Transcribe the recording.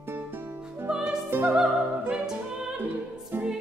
Whilst the returning spring.